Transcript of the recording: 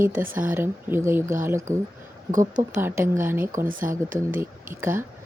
సారం యుగయుగాలకు గొప్ప పాఠంగానే కొనసాగుతుంది. ఇక.